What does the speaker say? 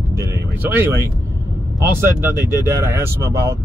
Did it anyway. So anyway, all said and done, they did that. I asked them about